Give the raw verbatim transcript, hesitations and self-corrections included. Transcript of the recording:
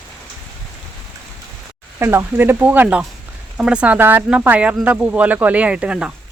കണ്ടോ, ഇതിന്റെ പൂ കണ്ടോ? നമ്മുടെ സാധാരണ പയറിന്റെ പൂ പോലെ കൊലയായിട്ട് കണ്ടോ?